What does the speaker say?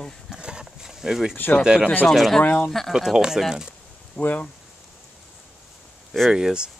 Maybe we could put that on the ground. Put the whole thing on. Well, there he is.